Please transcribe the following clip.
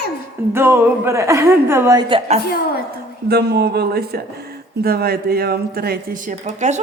Добре, давайте. Фіолетовий. Домовилися. Давайте я вам третій ще покажу.